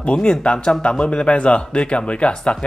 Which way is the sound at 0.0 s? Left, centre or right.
Left.